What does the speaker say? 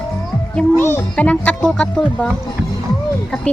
Yung kanang katol-katol ba? Kape.